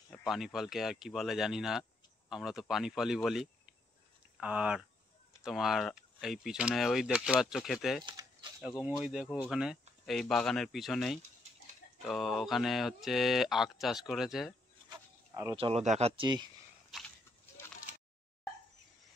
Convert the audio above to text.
পানি ফলকে আর কি বলে জানি না, আমরা তো পানি ফলই বলি। আর তোমার এই পিছনে ওই দেখতে পাচ্ছ খেতে, এরকম ওই দেখো ওখানে এই বাগানের পিছনেই, তো ওখানে হচ্ছে আখ চাষ করেছে। আরও চলো দেখাচ্ছি।